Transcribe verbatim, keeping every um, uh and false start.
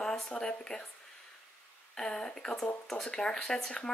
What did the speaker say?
Haast hadden heb ik echt... Uh, ik had al tassen klaargezet, zeg maar.